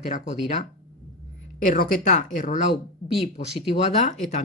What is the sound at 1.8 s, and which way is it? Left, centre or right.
Speech, left.